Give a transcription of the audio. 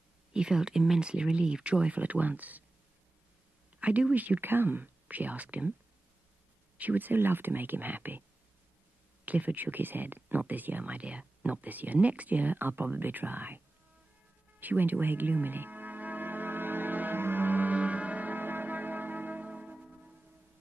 He felt immensely relieved, joyful at once. "I do wish you'd come," she asked him. She would so love to make him happy. Clifford shook his head. "Not this year, my dear. Not this year. Next year I'll probably try." She went away gloomily.